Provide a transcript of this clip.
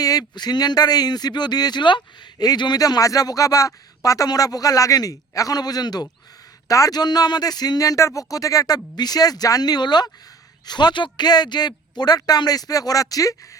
এই সিনজেন্টার এই ইনসিপিও দিয়েছিল, এই জমিতে মাজরা পোকা বা পাতা মোড়া পোকা লাগেনি এখনও পর্যন্ত। তার জন্য আমাদের সিনজেন্টার পক্ষ থেকে একটা বিশেষ জার্নি হলো, স্বচক্ষে যে প্রোডাক্টটা আমরা স্প্রে করাচ্ছি।